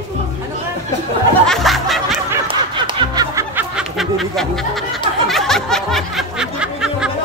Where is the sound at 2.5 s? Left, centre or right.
Centre.